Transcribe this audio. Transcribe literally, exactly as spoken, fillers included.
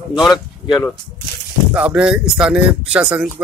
नौलख गहलोत। तो आपने स्थानीय प्रशासन को।